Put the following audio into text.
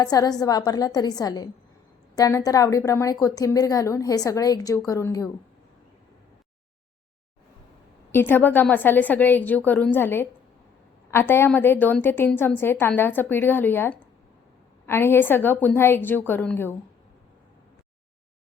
रस वापरला तरी चालेल. त्यानंतर आवडीप्रमाणे कोथिंबीर घालून हे सगळे एकजीव करून घेऊ. इथं बघा, मसाले सगळे एकजीव करून झालेत. आता यामध्ये 2 ते 3 चमचे तांदळाचं पीठ घालूयात आणि हे सगळं पुन्हा एकजीव करून घेऊ.